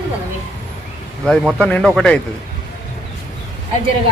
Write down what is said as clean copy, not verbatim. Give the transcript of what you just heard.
అది మొత్తం నిండా ఒకటే అవుతుంది. అది జరగ.